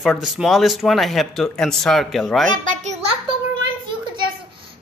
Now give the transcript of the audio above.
For the smallest one, I have to encircle, right? Yeah, but the leftover ones, you could just